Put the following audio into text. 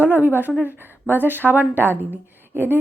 চলো আমি বাসনের মাজার সাবানটা আনিনি, এনে।